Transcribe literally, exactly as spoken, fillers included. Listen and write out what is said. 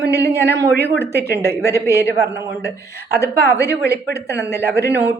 മുന്നിൽ ഞാൻ ആ മൊഴി കൊടുത്തിട്ടുണ്ട് ഇവരെ പേര് പറഞ്ഞുകൊണ്ട്. അതിപ്പോൾ അവർ വെളിപ്പെടുത്തണമെന്നില്ല, അവർ നോട്ട്.